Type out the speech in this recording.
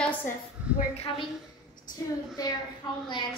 Joseph were coming to their homeland.